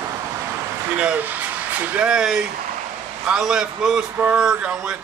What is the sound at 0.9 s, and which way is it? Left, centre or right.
A man's voice, right.